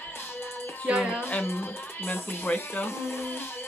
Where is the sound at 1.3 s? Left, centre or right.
Left.